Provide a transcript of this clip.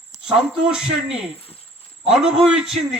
సంతోషాన్ని అనుభవించింది.